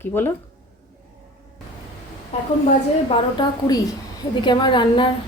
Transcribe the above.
কি বলো? এখন বাজে 12টা 20। এদিকে আমার রান্নার